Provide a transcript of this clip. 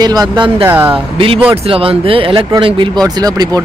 வந்து அந்த பில் போர்ட்ஸில் வந்து எலக்ட்ரானிக் பில் போர்ட்ஸில் இப்படி போட்டு.